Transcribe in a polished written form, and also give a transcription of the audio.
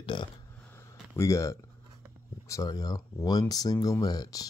We got, sorry y'all, one single match.